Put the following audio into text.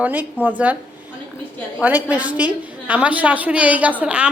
অনেক মজার, অনেক মিষ্টি। আমার শাশুড়ি এই গাছের আম।